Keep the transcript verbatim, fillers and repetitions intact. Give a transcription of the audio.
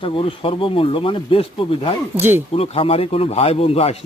গরু সর্বমূল্য মানে বেশ বিধায় জি। কোনো খামারে কোনো ভাই বন্ধু আসলে।